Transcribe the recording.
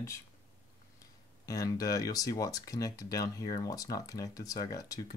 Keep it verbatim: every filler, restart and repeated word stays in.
And uh, you'll see what's connected down here and what's not connected. So I got two.